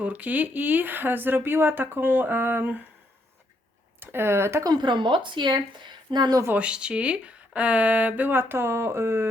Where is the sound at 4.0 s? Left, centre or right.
Right.